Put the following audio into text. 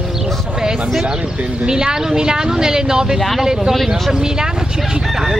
Sapesse. Ma Milano intende? Milano nelle nove, Milano nelle zone, Milano città.